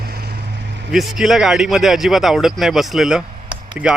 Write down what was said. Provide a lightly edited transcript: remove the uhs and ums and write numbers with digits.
विस्कीला गाडीमध्ये अजिबात आवडत नाही बसलेलं. ती.